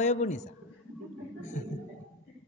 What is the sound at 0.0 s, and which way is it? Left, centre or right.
Speech, left.